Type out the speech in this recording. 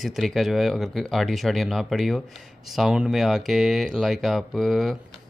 इसी तरीका जो है, अगर कोई ऑडियो शाडियो ना पड़ी हो, साउंड में आके लाइक आप।